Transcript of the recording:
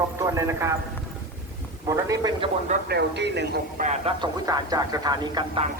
ครบถ้วนเลยนะครับ บนรถนี้เป็นขบวนรถเร็วที่ 168 รับส่งผู้โดยสารจากสถานีกันตัง